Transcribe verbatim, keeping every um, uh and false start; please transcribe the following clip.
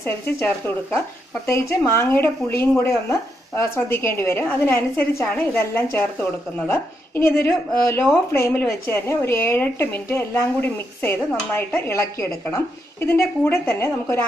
അനുസരിച്ച് ചേർത്ത് കൊടുക്കുക. പ്രത്യേകിച്ച് മാങ്ങയുടെ പുളിയും കൂടെ ഒന്ന് ശ്രദ്ധിക്കേണ്ടി വരും. അതിനനുസരിച്ചാണ് ഇതെല്ലാം ചേർത്ത് കൊടുക്കുന്നത്. ഇനി ഇതൊരു ലോ ഫ്ലെയിമിൽ വെച്ച് തന്നെ ഒരു ഏഴെട്ട് മിനിറ്റ് എല്ലാം കൂടി മിക്സ് ചെയ്ത് നന്നായിട്ട് ഇളക്കിയെടുക്കണം. ഇതിന്റെ കൂടെ തന്നെ നമുക്കൊരു